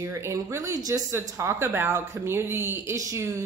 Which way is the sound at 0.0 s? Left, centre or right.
Right.